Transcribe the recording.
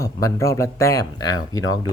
บมันรอบละแต้มอ้าวพี่น้องดู